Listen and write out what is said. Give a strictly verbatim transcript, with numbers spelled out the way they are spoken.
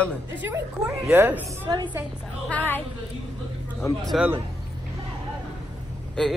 Is you recording? Yes. Let me say something. Hi. I'm telling. Hey.